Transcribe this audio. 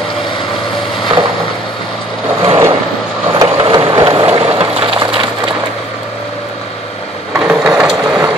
(no speech)